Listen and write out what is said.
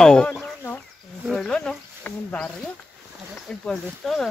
No, no, no. En el pueblo no, en el barrio. El pueblo es todo.